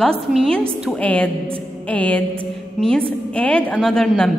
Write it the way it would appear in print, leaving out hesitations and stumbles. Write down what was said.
Plus means to add. Add means add another number.